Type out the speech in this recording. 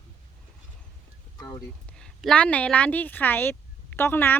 เกาหลี ร้านไหนร้านที่ขายก๊อกน้ำ